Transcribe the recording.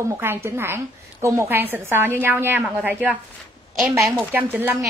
Một hàng chính hãng, cùng một hàng xịn sò như nhau nha, mọi người thấy chưa? Em bán 195 ngàn.